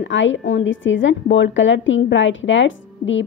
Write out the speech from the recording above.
Eye on this season. Bold color, think bright reds, deep.